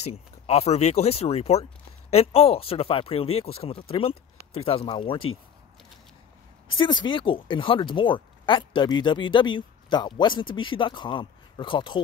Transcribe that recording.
Offer a vehicle history report, and all certified pre-owned vehicles come with a 3-month, 3,000-mile warranty. See this vehicle and hundreds more at www.westmitsubishi.com or call toll